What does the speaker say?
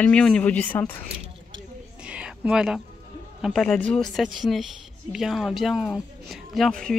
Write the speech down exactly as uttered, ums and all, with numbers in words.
Palmier au niveau du cintre. Voilà, un palazzo satiné, bien, bien, bien fluide.